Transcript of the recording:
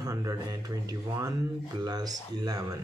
121 plus 11.